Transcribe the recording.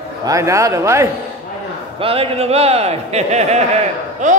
Vai nada, vai? Falei que não vai.